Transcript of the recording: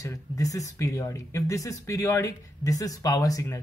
This is periodic. If this is periodic, this is power signal.